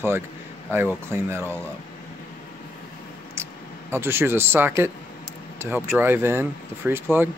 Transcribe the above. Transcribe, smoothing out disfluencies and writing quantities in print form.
Plug, I will clean that all up. I'll just use a socket to help drive in the freeze plug.